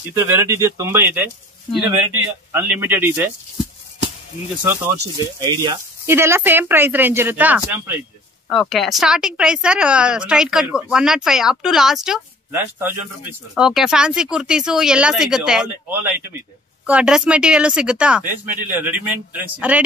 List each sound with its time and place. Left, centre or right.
0.2 s speech: centre
5.0 s speech: centre